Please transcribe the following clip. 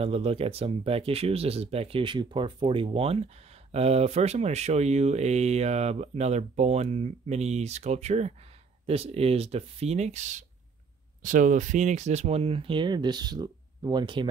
Another look at some back issues. This is back issue part 41. First, I'm going to show you another Bohin mini sculpture. This is the Phoenix. So the Phoenix, this one here, this one came